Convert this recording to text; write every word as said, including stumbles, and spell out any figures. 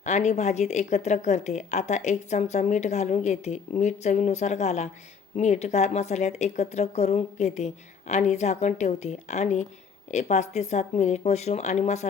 आणि भाजीत एकत्र करते. आता एक चमचा मीठ घालून घेते. मीठ चवीनुसार घाला. मीठ घा मसाल्यात एकत्र करून घेते आणि झाकण ठेवते आणि पाच ते सात मिनिट मशरूम आणि मसाला.